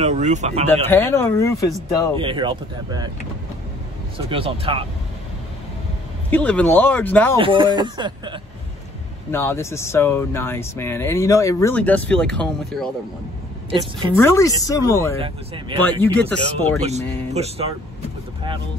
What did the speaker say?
Roof. The pano roof is dope. Yeah, here, I'll put that back. So it goes on top. He living large now, boys. No, this is so nice, man. And you know, it really does feel like home with your other one. It's really similar, exactly the same. Yeah, but you get the sporty, man. Push start with the paddles.